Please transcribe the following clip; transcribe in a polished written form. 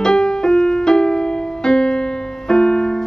(no speech)